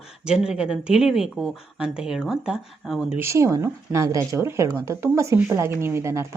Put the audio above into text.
ಜನರಿಗೆ ಅದನ್ನು ತಿಳಿಬೇಕು ಅಂತ ಹೇಳುವಂಥ ಒಂದು ವಿಷಯವನ್ನು ನಾಗರಾಜ್ ಅವರು ಹೇಳುವಂಥದ್ದು. ತುಂಬ ಸಿಂಪಲಾಗಿ ನೀವು ಇದನ್ನು ಅರ್ಥ.